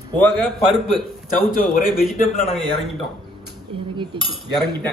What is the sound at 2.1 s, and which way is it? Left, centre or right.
Speech, left.